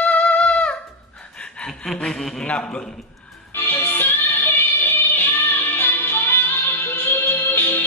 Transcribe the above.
Ngap gua.